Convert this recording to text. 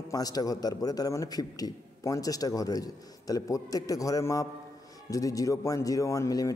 5টা ঘর তারপরে, তাহলে মানে 50টা ঘর রয়েছে। তাহলে প্রত্যেকটা ঘরের মাপ যদি 0.01 মিলিমিটার।